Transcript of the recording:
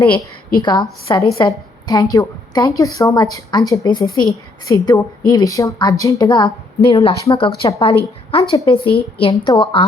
ఇక సరే sir, thank you, thank you so much అని చెప్పేసేసి సిద్ధు ఈ విషయం అర్జెంటుగా నేను లక్ష్మక్కకు చెప్పాలి అని చెప్పేసి ఎంతో.